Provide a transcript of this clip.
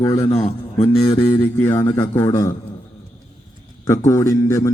ഗോളിന് മുന്നേറിയിരിക്കുകയാണ് കക്കോട്. കക്കോടിന്റെ.